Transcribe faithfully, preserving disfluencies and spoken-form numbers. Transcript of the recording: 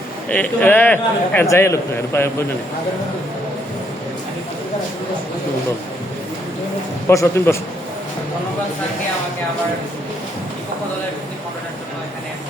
এ এ, যাই লোক না, বই না। হুম, বল। বসো, তুমি বসো। ধন্যবাদ স্যারকে আমাকে আবার বিপক্ষ দলের যুক্তি খণ্ডনের জন্য এখানে।